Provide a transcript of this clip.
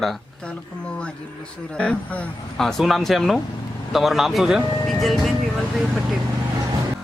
તાલુકો મહુવા, જિલ્લો સુરત. હા. હા, શું નામ છે એમનું? તમારું નામ શું છે? બીજલબેન વિમલભાઈ પટેલ.